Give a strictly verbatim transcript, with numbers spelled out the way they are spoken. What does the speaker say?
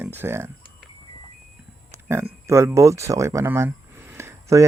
So, yan. Yan, twelve volts, okay pa naman. So, yan.